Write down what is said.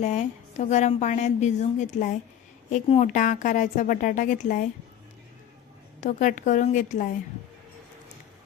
आहे, तो गरम पाण्यात भिजवून घेतला आहे. एक मोठा आकाराचा बटाटा घेतला आहे, तो कट करून घेतला आहे.